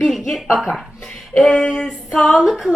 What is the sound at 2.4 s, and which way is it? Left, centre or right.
Speech, centre.